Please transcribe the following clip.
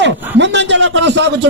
ముందంజలో కొనసాగుతున్నారు.